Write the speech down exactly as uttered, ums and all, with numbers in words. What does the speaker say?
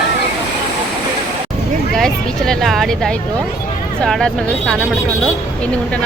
Guys, ಬೀಚಲ್ಲೆಲ್ಲ ಆಡಿದಾಯಿತು. So ಆಡಾದ್ಮೇಲೆ ಸ್ನಾನ ಮಾಡ್ಕೊಂಡು ಇನ್ನು ಉಂಟ.